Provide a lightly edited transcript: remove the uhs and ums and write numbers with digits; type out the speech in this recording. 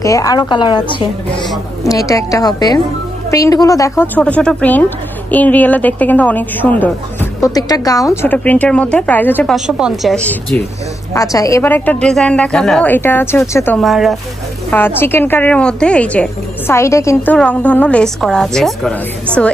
আরো কালার আছে, এটা একটা হবে। প্রিন্ট গুলো দেখো, ছোট ছোট প্রিন্ট, ইন রিয়েলে দেখতে কিন্তু অনেক সুন্দর। প্রত্যেকটা গাউন ছোট প্রিন্টের মধ্যে, প্রাইস হচ্ছে 550। জি। আচ্ছা, এবার একটা ডিজাইন দেখাবো। এটা আছে হচ্ছে তোমার চিকেন কারির মধ্যে, এই যে সাইডে কিন্তু রংধনু লেস করা আছে। সো।